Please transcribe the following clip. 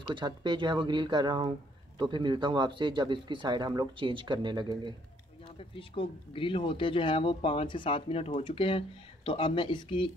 इसको छत पे जो है वो ग्रिल कर रहा हूँ। तो फिर मिलता हूँ आपसे जब इसकी साइड हम लोग चेंज करने लगेंगे। यहाँ पे फ़िश को ग्रिल होते जो है वो 5 से 7 मिनट हो चुके हैं। तो अब मैं इसकी